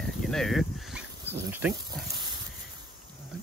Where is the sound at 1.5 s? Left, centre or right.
Centre.